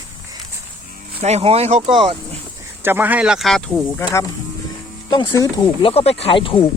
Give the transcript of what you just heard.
นายฮ้อยเขาก็ จะมาให้ราคาถูกนะครับ ต้องซื้อถูกแล้วก็ไปขายถูก